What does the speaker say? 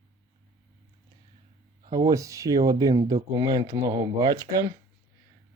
А ось ще один документ мого батька.